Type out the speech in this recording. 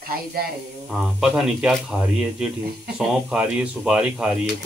खाई जा रहे हो। हाँ, पता नहीं क्या खा रही है जेठी, सौंफ खा रही है, सुपारी खा रही है।